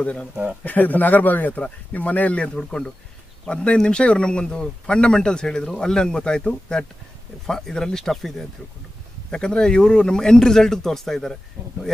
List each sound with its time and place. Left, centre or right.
0.0 s speech: left; by 11.3 s centre